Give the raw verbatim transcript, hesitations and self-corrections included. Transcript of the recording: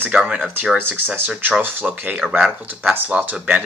The government of Thiers' successor, Charles Floquet, a radical, to pass a law to abandon